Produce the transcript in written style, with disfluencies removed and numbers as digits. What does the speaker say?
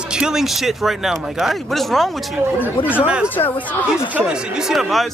Killing shit right now, my guy. What is wrong with you? What is wrong with you? What's wrong with He's killing shit. You see the vibes?